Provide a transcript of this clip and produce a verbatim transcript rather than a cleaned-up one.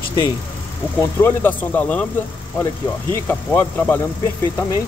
Tem o controle da sonda lambda, olha aqui, ó, rica, pobre, trabalhando perfeitamente.